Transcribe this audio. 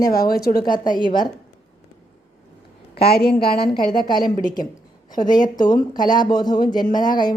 വകവച്ചുകൊടുക്കാത്ത ഇവർ കാര്യം കാണാൻ കഴുതക്കാലം പിടിക്കും. ഹൃദയത്വവും കലാബോധവും ജന്മനാ.